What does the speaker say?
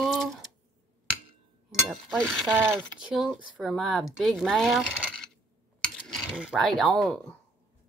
Into bite-sized chunks for my big mouth. Right on.